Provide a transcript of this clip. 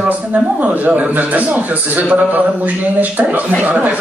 Vlastně nemohl, že jo? Ne, nemohl, já Jsi vypadal mnohem mužněji než teď. No, ano.